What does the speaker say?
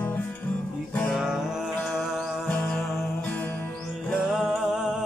Ikaw.